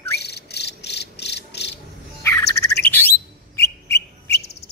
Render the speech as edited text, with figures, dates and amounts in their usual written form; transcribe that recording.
(no speech)